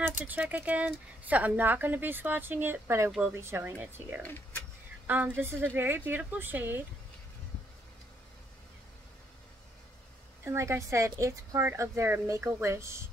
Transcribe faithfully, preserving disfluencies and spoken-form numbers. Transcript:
Have to check again, so I'm not going to be swatching it, but I will be showing it to you. Um, this is a very beautiful shade. And like I said, it's part of their Make-A-Wish.